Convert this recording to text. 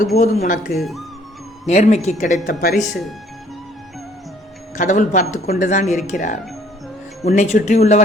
போதும் உனக்கு நேர்மைக்கு கிடைத்த பரிசு. கடவுள் பார்த்து கொண்டுதான் இருக்கிறார். உன்னை சுற்றியுள்ளவர்.